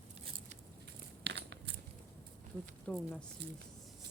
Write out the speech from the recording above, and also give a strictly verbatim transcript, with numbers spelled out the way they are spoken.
Тут хто у нас є?